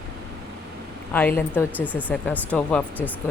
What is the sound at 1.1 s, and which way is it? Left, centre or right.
Speech, centre.